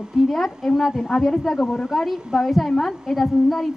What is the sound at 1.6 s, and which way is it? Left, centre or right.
Speech, left.